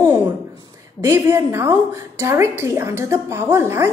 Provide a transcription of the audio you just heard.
They were now directly under the power line.